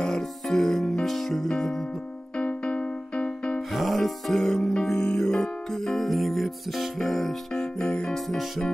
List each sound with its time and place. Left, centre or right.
0.0 s music: centre
2.3 s music: left
3.7 s music: centre